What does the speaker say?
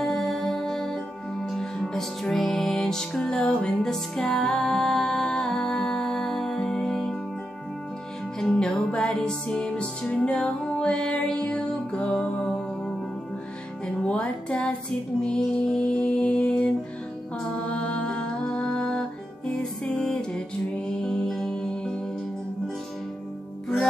A strange glow in the sky, and nobody seems to know where you go, and what does it mean? Ah, is it a dream?